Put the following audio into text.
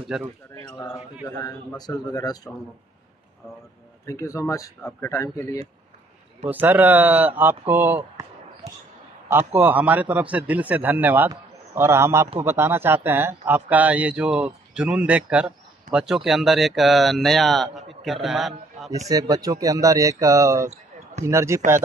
जरूर। करें और आपके जो है मसल्स वगैरह स्ट्रॉन्ग हो। और thank you so much आपके टाइम के लिए। तो सर, आपको हमारे तरफ से दिल से धन्यवाद। और हम आपको बताना चाहते हैं, आपका ये जो जुनून देखकर बच्चों के अंदर एक नया कीर्तिमान, जिससे बच्चों के अंदर एक एनर्जी पैदा।